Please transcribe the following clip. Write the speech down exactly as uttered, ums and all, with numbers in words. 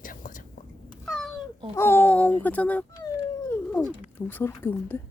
잠깐 잠깐. 어, 괜찮아요. 어, 너무 서럽게 우는데?